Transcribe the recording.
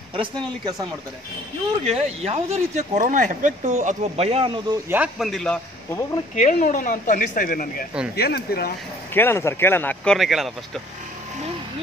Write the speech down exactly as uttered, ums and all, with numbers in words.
ರಸ್ತೆನಲ್ಲಿ ಕೆಲಸ ಮಾಡ್ತಾರೆ. ಇವ್ರಿಗೆ ಯಾವುದೇ ರೀತಿಯ ಕೊರೋನಾ ಎಫೆಕ್ಟು ಅಥವಾ ಭಯ ಅನ್ನೋದು ಯಾಕೆ ಬಂದಿಲ್ಲ? ಒಬ್ಬೊಬ್ರನ್ನ ಕೇಳಿ ನೋಡೋಣ ಅಂತ ಅನ್ನಿಸ್ತಾ ಇದೆ ನನಗೆ. ಏನಂತೀರಾ? ಕೇಳೋಣ ಸರ್, ಕೇಳೋಣ, ಅಕ್ಕೋರ್ನೇ ಕೇಳೋಣ ಫಸ್ಟು.